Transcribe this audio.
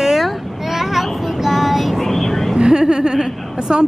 And I have food, guys. That's on.